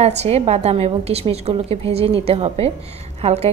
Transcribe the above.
আছে বাদাম এবং কিশমিশগুলোকে ভেজে নিতে হবে। হালকা।